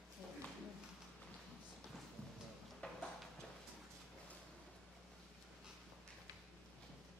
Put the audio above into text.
(no speech)